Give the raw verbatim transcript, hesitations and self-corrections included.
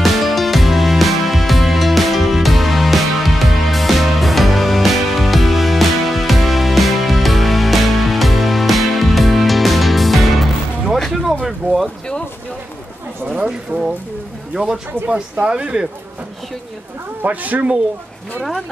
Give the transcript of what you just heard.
Ждете Новый год? Ждем, ждем. Хорошо. Елочку поставили? Еще нет. Почему? Ну рано.